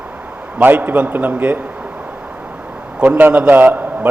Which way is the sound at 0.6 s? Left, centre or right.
Right.